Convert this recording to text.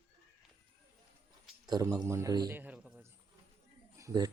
तर मग मंडळी, भेट.